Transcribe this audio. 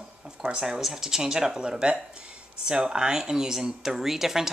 Of course, I always have to change it up a little bit. So I am using three different